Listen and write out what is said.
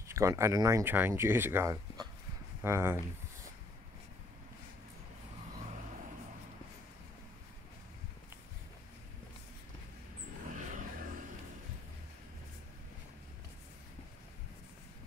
It's had a name change years ago.